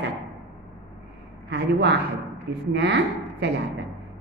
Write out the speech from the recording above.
هذه 1 2 3.